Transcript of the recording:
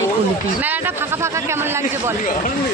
মেলাটা ফাঁকা ফাঁকা কেমন লাগছে বল?